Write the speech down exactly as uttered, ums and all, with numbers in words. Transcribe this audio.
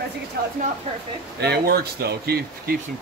As you can tell, it's not perfect, but Hey, it works though. Keep, keep some.